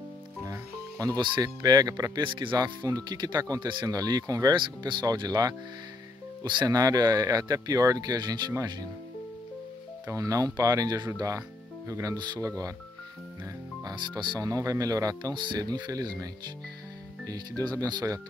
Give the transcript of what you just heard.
Né? Quando você pega para pesquisar a fundo o que está acontecendo ali, conversa com o pessoal de lá, o cenário é até pior do que a gente imagina. Então não parem de ajudar o Rio Grande do Sul agora, né? A situação não vai melhorar tão cedo, infelizmente. E que Deus abençoe a todos.